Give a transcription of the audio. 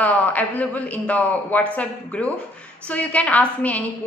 available in the WhatsApp group, so you can ask me any